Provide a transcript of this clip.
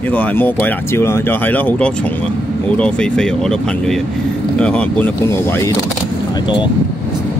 呢個係魔鬼辣椒啦，又係啦，好多蟲啊，好多飛飛啊，我都噴咗嘢，因為可能搬一搬個位呢度太多。